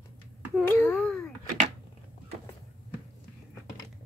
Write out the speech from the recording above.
God.